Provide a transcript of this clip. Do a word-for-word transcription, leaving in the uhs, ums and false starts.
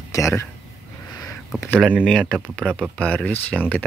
Jar. Kebetulan ini ada beberapa baris yang kita